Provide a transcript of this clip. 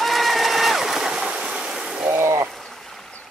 Oh.